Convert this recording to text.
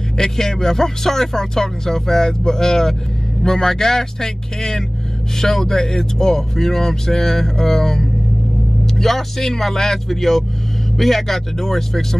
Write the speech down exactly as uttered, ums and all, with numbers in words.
It can be off. I'm sorry if I'm talking so fast, but uh, but my gas tank can show that it's off. You know what I'm saying? Um, y'all seen my last video. We had got the doors fixed.